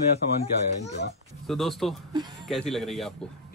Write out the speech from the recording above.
नया सामान क्या आया है इनके वहाँ। तो दोस्तों कैसी लग रही है आपको?